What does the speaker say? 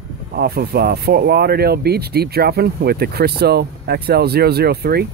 Off of Fort Lauderdale Beach, deep dropping with the Crystal XL003.